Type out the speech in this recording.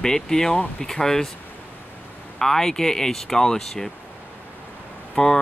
Big deal because I get a scholarship for